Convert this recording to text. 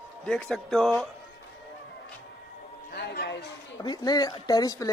देख सकते हो। अभी नहीं, टेरिस पे।